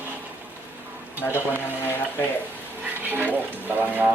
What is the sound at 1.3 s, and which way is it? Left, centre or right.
Speech, left.